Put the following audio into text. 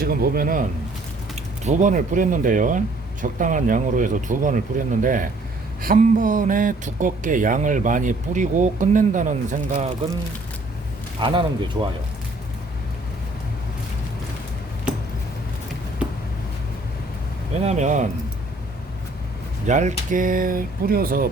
지금 보면은 두 번을 뿌렸는데요. 적당한 양으로 해서 두 번을 뿌렸는데 한 번에 두껍게 양을 많이 뿌리고 끝낸다는 생각은 안 하는 게 좋아요. 왜냐하면 얇게 뿌려서.